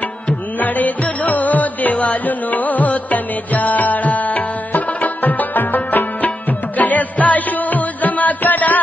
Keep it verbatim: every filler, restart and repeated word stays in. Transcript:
نړېدلو دیوالونو ته مې ژاړه. کلی ستا شو زما کډه.